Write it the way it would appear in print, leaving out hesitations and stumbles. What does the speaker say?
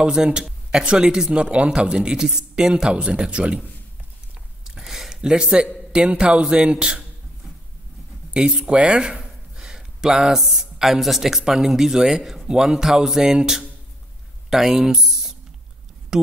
Actually it is not 1000, it is 10,000 actually. Let's say 10,000 a square plus, I'm just expanding this way, 1000 times.